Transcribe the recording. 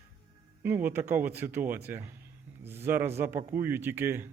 Ну, от така от ситуація. Зараз запакую, тільки.